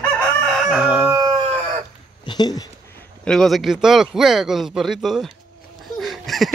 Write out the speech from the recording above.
Ajá. El José Cristóbal juega con sus perritos.